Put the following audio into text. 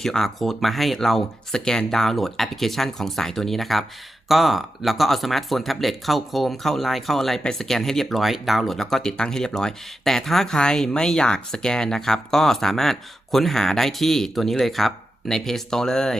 QR code มาให้เราสแกนดาวน์โหลดแอปพลิเคชันของสายตัวนี้นะครับ ก็เราก็เอาสมาร์ทโฟนแท็บเล็ตเข้าโคมเข้าไลน์เข้าอะไรไปสแกนให้เรียบร้อยดาวน์โหลดแล้วก็ติดตั้งให้เรียบร้อย แต่ถ้าใครไม่อยากสแกนนะครับ ก็สามารถค้นหาได้ที่ตัวนี้เลยครับใน Play Store เลย